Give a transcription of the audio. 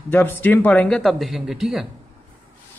जब स्टीम पढ़ेंगे तब देखेंगे, ठीक है।